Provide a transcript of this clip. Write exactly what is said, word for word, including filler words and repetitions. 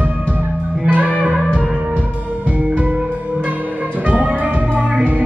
Tomorrow morning.